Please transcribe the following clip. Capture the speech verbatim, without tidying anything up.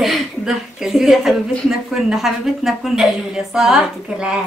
ضحكة جوليا حبيبتنا كلنا، حبيبتنا كلنا جوليا، صح؟ يعطيك العافية.